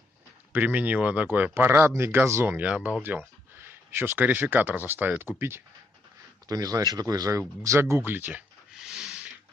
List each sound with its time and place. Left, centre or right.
0.5 s speech: right
2.5 s speech: centre
6.4 s speech: right
8.7 s a sound: centre